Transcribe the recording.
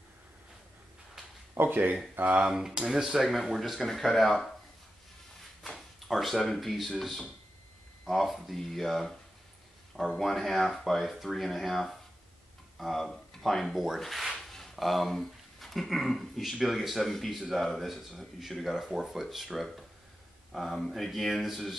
Okay, in this segment we're just going to cut out our 7 pieces off the our 1/2 by 3.5 pine board. You should be able to get 7 pieces out of this. You should have got a 4-foot strip. And again, this is